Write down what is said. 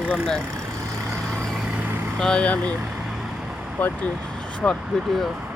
জন্যে তাই আমি কয়টি শর্ট ভিডিও।